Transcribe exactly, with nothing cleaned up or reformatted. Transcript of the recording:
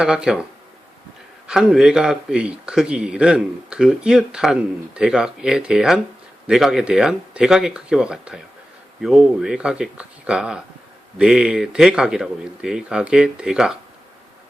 사각형 한 외곽의 크기는 그 이웃한 대각에 대한 내각에 대한 대각의 크기와 같아요. 요 외곽의 크기가 내 대각이라고 해요. 내각의 대각.